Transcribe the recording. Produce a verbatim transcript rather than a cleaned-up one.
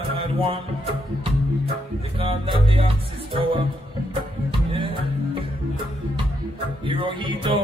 Had one. They call that the Axis power. Yeah. Hirohito.